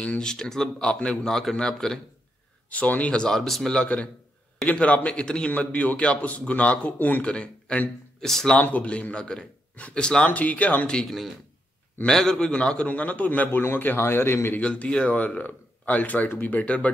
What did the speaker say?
मतलब आपने गुनाह करना है, आप करें, 100 नहीं 1000 बिस्मिल्लाह करें, लेकिन फिर आप में इतनी हिम्मत भी हो कि आप उस गुनाह को ओन करें एंड इस्लाम को ब्लेम ना करें। इस्लाम ठीक है, हम ठीक नहीं है। मैं अगर कोई गुनाह करूंगा ना तो मैं बोलूंगा कि हाँ यार ये मेरी गलती है और I try to be better, but।